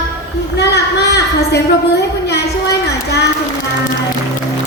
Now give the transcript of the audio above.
น่ารักมาก ขอเสียงปรบมือให้คุณยายช่วยหน่อยจ้าคุณยาย